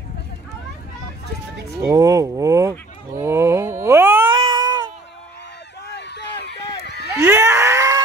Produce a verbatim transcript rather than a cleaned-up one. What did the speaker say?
Oh, oh, oh, oh! Yeah!